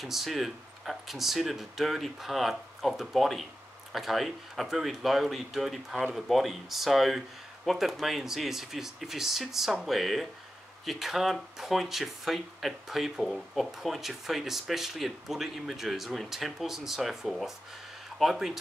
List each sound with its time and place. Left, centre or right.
0.0 s speech: centre